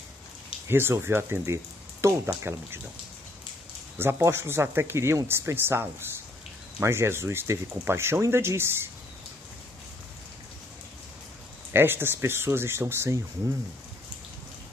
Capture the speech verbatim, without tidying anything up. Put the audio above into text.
Resolveu atender toda aquela multidão. Os apóstolos até queriam dispensá-los, mas Jesus teve compaixão e ainda disse: estas pessoas estão sem rumo.